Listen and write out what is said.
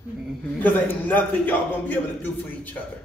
Because ain't nothing y'all gonna be able to do for each other.